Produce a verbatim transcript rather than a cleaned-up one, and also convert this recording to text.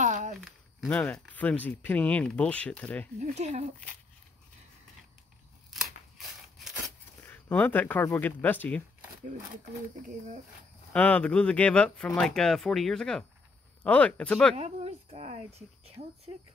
None of that flimsy penny ante bullshit today. No doubt. Don't let that cardboard get the best of you. It was the glue that gave up. Oh, the glue that gave up from like uh, forty years ago. Oh, look, it's a book. Traveler's Guide to Celtic